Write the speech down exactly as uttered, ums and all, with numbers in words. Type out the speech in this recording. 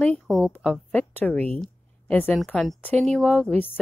Hope of victory is in continual resistance.